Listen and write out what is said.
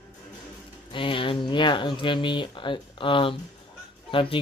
And yeah, it's gonna be something.